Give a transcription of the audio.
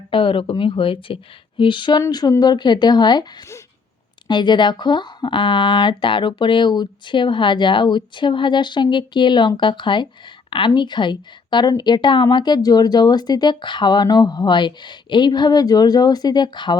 ওরকমই হয়েছে, ভীষণ সুন্দর খেতে হয়। এই যে দেখো, আর তার উপরে উচ্ছে ভাজা। উচ্ছে ভাজার সঙ্গে কে লঙ্কা খায়? আমি খাই, কারণ এটা আমাকে জোর জবরদস্তিতে খাওয়ানো হয়। এইভাবে জোর জবরদস্তিতে খাওয়া।